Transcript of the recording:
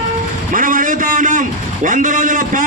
మనం అడుగుతా ఉన్నాం, 100 రోజుల.